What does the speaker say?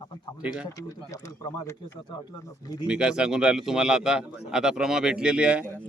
ठीक आहे. मी काय सांगून राहिलो तुम्हाला, आता आता प्रमा भेटलेली आहे.